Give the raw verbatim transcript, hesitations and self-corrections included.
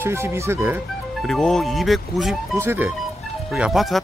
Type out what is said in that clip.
칠십이 세대, 그리고 이백구십구 세대, 여기 아파트.